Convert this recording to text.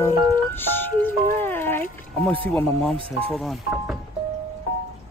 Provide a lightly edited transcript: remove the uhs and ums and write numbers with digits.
She's wrecked. I'm gonna see what my mom says. Hold on.